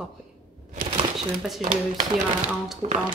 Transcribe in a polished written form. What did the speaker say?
Je sais même pas si je vais réussir à en